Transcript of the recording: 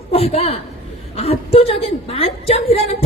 효과가 압도적인 만점이라는.